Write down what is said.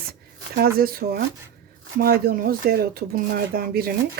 Taze soğan, maydanoz, dereotu bunlardan birini.